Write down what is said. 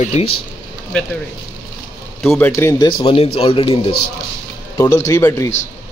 Batteries? Battery. Two battery in this, one is already in this. Total three batteries.